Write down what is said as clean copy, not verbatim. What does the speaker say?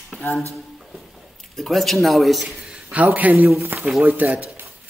And the question now is, how can you avoid that?